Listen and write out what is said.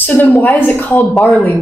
So then why is it called barley?